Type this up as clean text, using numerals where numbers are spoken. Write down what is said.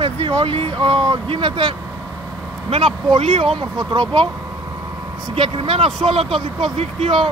Δει όλοι, γίνεται με ένα πολύ όμορφο τρόπο. Συγκεκριμένα σε όλο το οδικό δίκτυο.